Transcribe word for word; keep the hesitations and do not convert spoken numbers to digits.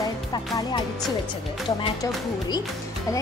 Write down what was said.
അതായത് തക്കാളി അടിച്ചു വെച്ചത്, ടൊമാറ്റോ പൂറി. അതായത്.